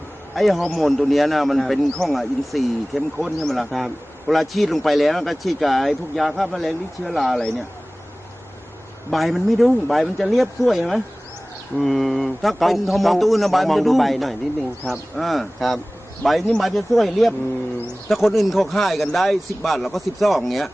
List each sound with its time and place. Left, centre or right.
0.3 s a man's voice: centre
9.0 s a man's voice: centre